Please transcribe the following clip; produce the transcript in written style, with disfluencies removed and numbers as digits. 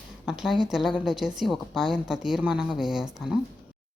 అట్లాగే తెల్లగడ్డ వచ్చేసి ఒక పాయంత తీర్మానంగా వేసేస్తాను.